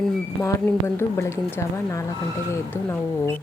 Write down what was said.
Morning ಬಂದು ಬೆಳಗಿನ ಜಾವ 4 ಗಂಟೆಗೆ ಎದ್ದು ನಾವು.